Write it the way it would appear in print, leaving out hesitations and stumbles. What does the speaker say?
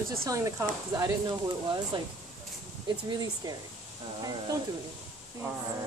Was just telling the cop, because I didn't know who it was, like, it's really scary. Okay? Don't do it anymore. Please.